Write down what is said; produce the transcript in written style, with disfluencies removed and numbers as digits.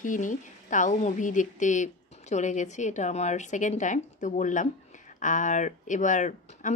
দেখিনি, তাও মুভি দেখতে চলে গেছি। এটা আমার সেকেন্ড টাইম তো বললাম। আর এবার।